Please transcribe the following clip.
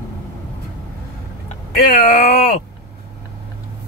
Ew!